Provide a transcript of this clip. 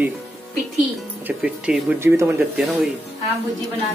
पिट्ठी। अच्छा पिट्ठी, भुज्जी भी तो बन जाती है ना वही। हाँ भुज्जी बना।